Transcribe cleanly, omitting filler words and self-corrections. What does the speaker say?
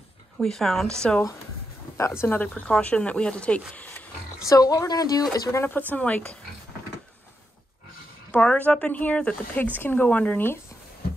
We found, so that's another precaution that we had to take. So what we're gonna do is we're gonna put some like bars up in here that the pigs can go underneath.